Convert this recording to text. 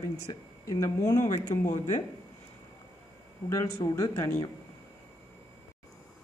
Beans இந்த மூணும் வைக்கும்போது உடல் சூடு தணியும்.